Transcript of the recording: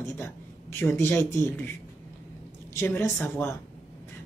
Candidats qui ont déjà été élus. J'aimerais savoir.